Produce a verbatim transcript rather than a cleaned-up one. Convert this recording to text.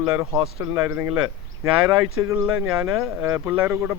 പിള്ളേർ ഹോസ്റ്റലിലായിരുന്നെങ്കിൽ ഞായറാഴ്ചകളിൽ ഞാൻ പിള്ളേരുടെ കൂടെ.